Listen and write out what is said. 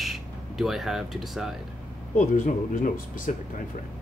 Do I have to decide? Oh, there's no specific time frame.